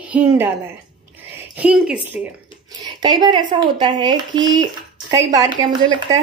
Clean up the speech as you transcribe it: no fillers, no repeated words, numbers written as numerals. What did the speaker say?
हींग डाला है। हींग किस लिए? कई बार ऐसा होता है कि, कई बार क्या मुझे लगता है।